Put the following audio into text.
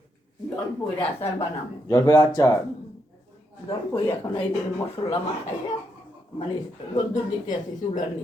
জলপইর আচার বানাবো। জলপাই আচার। জলপই এখন এই যে মশলা মাখাইয়া মানে রোদ্দুর দিতে আছি চুলার।